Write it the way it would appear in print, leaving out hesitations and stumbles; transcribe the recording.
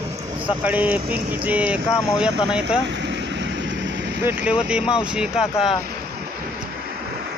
सकाळी पिंकीचे कामावर येताना इथं भेटले होते मावशी काका.